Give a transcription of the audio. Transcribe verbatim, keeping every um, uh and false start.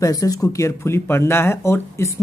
Passage को carefully पढ़ना है और इसमें।